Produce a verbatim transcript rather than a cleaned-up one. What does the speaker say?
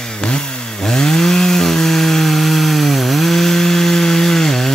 (no speech)